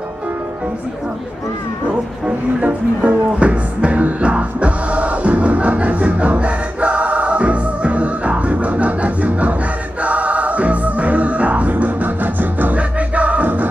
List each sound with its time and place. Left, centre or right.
1.9 s speech: right
10.0 s music: right